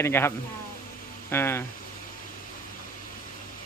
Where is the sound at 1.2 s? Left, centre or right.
Centre.